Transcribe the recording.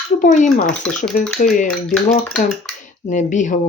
Любої маси, щоб той білок там не бігав.